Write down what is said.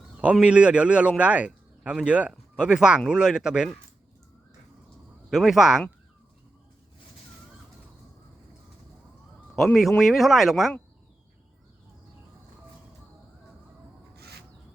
เพราะมันมีเรือเดี๋ยวเรือลงได้ถ้ามันเยอะเฮ้ยไปฝั่งนู้นเลยเนี่ยตะเบน หรือไม่ฝั่ง เพราะมีคงมีไม่เท่าไหร่หรอกมั้ง